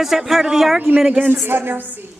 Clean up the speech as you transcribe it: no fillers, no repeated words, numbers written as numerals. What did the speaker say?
Is that part of the argument against? Kuttner?